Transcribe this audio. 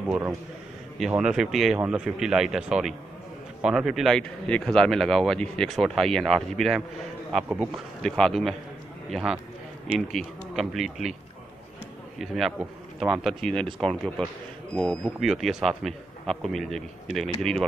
बोल रहा हूँ। ये हॉनर 50 है, ये हॉनर 50 लाइट है, sorry Honor 50 light 1000 में लगा हुआ जी, 128 and 8 GB RAM. आपको बुक दिखा दूँ मैं यहाँ इनकी कम्प्लीटली, इसमें आपको तमाम तर चीज़ें डिस्काउंट के ऊपर, वो बुक भी होती है साथ में आपको मिल जाएगी। ये देख लें जरीर।